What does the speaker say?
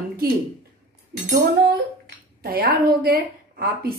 नमकीन दोनों तैयार हो गए। आप इस